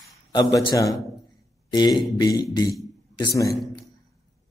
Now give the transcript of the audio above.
अब बचा ABD, इसमें।